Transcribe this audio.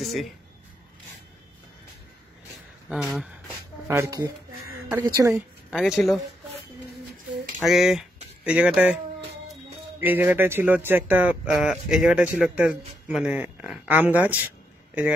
আর কি, আর কিছু নেই। আগে ছিল, আগে এই জায়গাটায় ছিল হচ্ছে একটা, এই জায়গাটায় ছিল একটা মানে আম গাছ। এই জায়গায়।